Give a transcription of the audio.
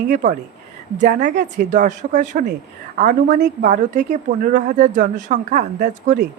ভেঙে পড়ে। জানা গেছে, দর্শকাসনে আনুমানিক 12 থেকে 15 হাজার জনসংখ্যা আন্দাজ করে।